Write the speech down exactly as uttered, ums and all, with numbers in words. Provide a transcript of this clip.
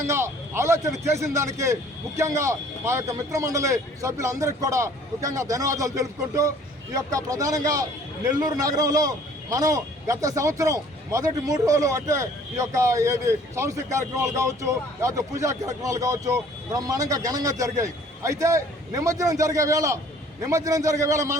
ఆలోచన చేసిన దానికి ముఖ్యంగా మా యొక్క మిత్రమండలి సభ్యులందరికీ కూడా ముఖ్యంగా ధన్యవాదాలు తెలుపుకుంటూ, ఈ యొక్క ప్రధానంగా నెల్లూరు నగరంలో మనం గత సంవత్సరం మొదటి మూడు రోజులు అంటే ఈ యొక్క ఏది సాంస్కృతిక కార్యక్రమాలు కావచ్చు, లేకపోతే పూజా కార్యక్రమాలు కావచ్చు, బ్రహ్మాండంగా ఘనంగా జరిగాయి. అయితే నిమజ్జనం జరిగే వేళ నిమజ్జనం జరిగే వేళ మనం.